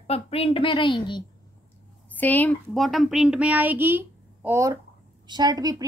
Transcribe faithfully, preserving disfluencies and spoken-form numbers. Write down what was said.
Print में रहेंगी, same bottom print में आएगी और शर्ट भी।